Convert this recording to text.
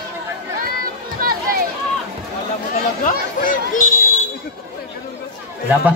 Labas.